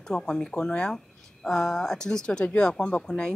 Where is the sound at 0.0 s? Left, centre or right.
Centre.